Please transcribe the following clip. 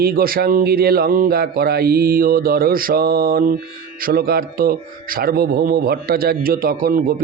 গোসাঙ্গিরে লঙ্গা করাইও দর্শন। শ্লোকার্থ: সার্বভৌম ভট্টাচার্য তখন।